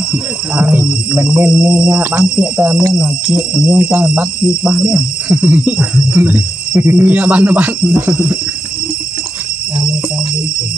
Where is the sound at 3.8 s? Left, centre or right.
Right.